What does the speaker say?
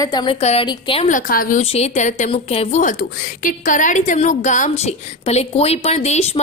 તેમણે કરાડી કેમ લખાવ્યું છે, ત્યારે તેમનું કહેવું હતું કે કરાડી તેમનું ગામ છે, ભલે કોઈ પણ દેશમાં.